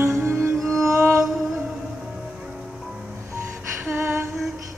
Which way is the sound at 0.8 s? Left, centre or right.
Right.